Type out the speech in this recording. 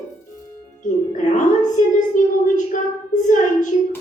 Підкрався до сніговичка зайчик.